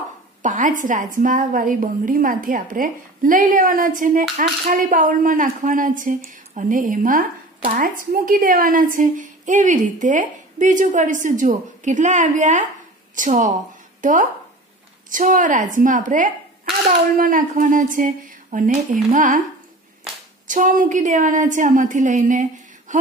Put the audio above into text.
5 રાજમાવાળી બંગડીમાંથી આપણે લઈ લેવાના છે ને આ ખાલી બાઉલમાં નાખવાના છે અને એમાં 5 મૂકી દેવાના છે. એવી રીતે બીજું કરીશું. જો કેટલા આવ્યા? 6. તો 6 રાજમા આપણે આ બાઉલમાં નાખવાના છે અને એમાં 6 મૂકી દેવાના છે આમાંથી લઈને.